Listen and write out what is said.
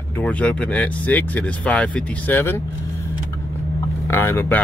Doors open at 6. It is 5:57. I'm about